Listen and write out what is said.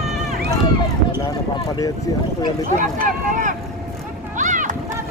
Wala na papaliyad si ano, Kuya Lidong.